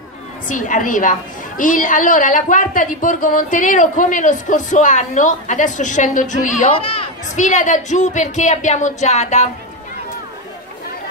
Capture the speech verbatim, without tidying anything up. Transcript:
Sì, arriva. Il, allora, la quarta di Borgo Montenero, come lo scorso anno, adesso scendo giù io, sfila da giù perché abbiamo Giada.